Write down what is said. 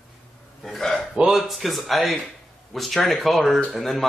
Okay. Well, it's because I was trying to call her, and then